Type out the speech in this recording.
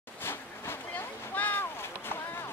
Really? Wow. Wow.